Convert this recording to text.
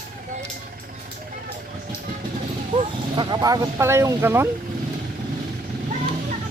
Kakapagod pala yung ganon.